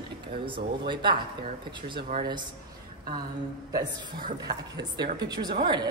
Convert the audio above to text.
It goes all the way back. There are pictures of artists as far back as there are pictures of artists.